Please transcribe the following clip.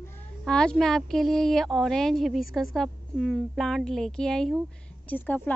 आज मैं आपके लिए ये ऑरेंज हिबिस्कस का प्लांट लेके आई हूँ, जिसका।